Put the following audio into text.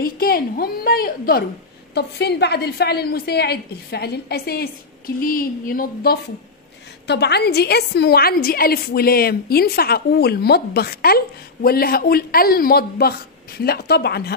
Can هم يقدروا. طب فين بعد الفعل المساعد؟ الفعل الأساسي clean ينظفوا. طب عندي اسم وعندي ألف ولام، ينفع أقول مطبخ ال ولا هقول المطبخ؟ لا طبعا.